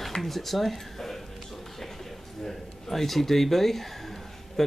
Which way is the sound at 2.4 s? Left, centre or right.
Centre.